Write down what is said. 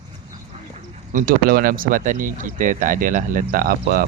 Untuk perlawanan persahabatan ni kita tak adalah letak apa.